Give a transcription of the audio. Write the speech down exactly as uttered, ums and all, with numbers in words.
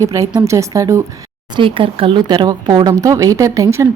ప్రయత్నం చేస్తాడు. శ్రీకర్ కళ్ళు తెరవకపోవడంతో వెయిటర్ టెన్షన్.